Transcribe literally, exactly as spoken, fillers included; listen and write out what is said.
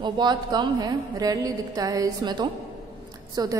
वो बहुत कम है, रेयरली दिखता है इसमें तो। सो।